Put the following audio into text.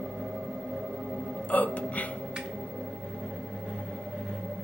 Hop.